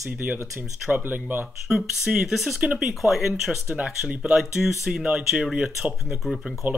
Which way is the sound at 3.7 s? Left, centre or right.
Centre.